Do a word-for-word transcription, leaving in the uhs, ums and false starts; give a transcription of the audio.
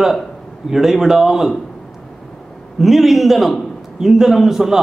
இடைவிடாமல். நிர் இந்தனம், இந்தனம்னு சொன்னால்.